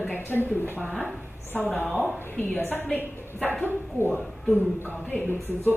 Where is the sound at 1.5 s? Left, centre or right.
Left.